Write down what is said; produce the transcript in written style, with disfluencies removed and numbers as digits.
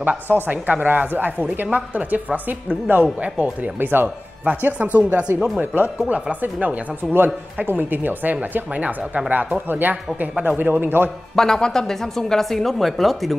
Các bạn so sánh camera giữa iPhone XS Max, tức là chiếc flagship đứng đầu của Apple thời điểm bây giờ, và chiếc Samsung Galaxy Note 10 Plus cũng là flagship đứng đầu của nhà Samsung luôn. Hãy cùng mình tìm hiểu xem là chiếc máy nào sẽ có camera tốt hơn nhá. Ok, bắt đầu video với mình thôi. Bạn nào quan tâm đến Samsung Galaxy Note 10 Plus thì đừng